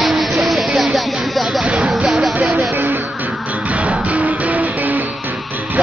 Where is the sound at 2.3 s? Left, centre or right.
Right.